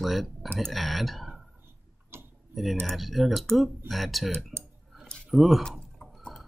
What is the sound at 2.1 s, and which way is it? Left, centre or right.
Tick-tock, right.